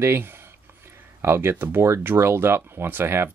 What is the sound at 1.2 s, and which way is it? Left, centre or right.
Speech, right.